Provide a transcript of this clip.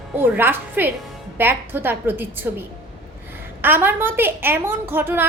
ও রাষ্ট্রের ব্যর্থতার প্রতিচ্ছবি। আমার মতে এমন ঘটনা।